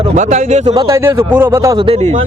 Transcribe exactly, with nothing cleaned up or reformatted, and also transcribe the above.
બતાવી દેશું, બતાવી દેશું, પૂરો બતાવશું તે દી.